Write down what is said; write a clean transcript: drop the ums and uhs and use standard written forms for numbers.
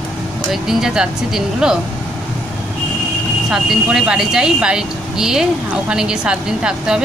কয়েকদিন যা যাচ্ছে দিনগুলো, 7 দিন পরে বাড়ি যাই, বাড়ি গিয়ে ওখানে গিয়ে 7 দিন থাকতে হবে।